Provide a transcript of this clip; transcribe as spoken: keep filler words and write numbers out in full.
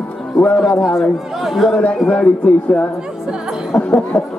Well done, Harry. You got an Ex-Only t-shirt.